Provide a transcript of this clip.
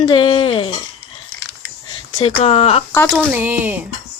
근데 제가 아까 전에